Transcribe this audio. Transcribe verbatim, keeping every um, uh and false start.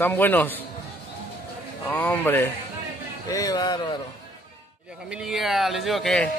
Están buenos. Hombre, qué bárbaro. Familia, familia, les digo que